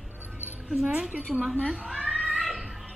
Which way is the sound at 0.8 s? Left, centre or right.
Right.